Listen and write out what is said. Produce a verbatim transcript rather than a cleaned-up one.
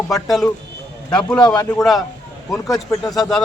బట్టలు, డబ్బులు అవన్నీ కూడా కొనుక్కొచ్చి పెట్టిన సార్. దాదాపు.